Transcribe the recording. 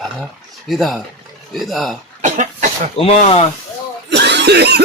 দাদা, এদা এদা, ওমা।